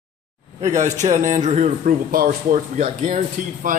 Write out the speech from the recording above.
Hey guys, Chad and Andrew here at Approval Powersports. We got guaranteed